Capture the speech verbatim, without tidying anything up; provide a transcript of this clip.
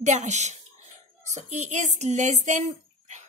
Dash. So E is less than.